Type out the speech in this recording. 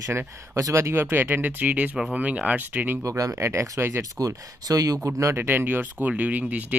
है। उसके बाद you have to attend a 3 days performing arts training program at XYZ school, so you could not attend your school during this day.